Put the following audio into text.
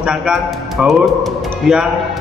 Mengencangkan baut yang